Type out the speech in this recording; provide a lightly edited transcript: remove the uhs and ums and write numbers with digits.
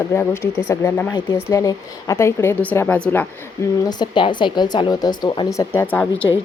सगळ्या गोष्टी इथे सगळ्यांना माहिती असल्याने आता इकडे दुसऱ्या बाजूला सत्या सायकल चालवत असतो आणि सत्याचा विजय.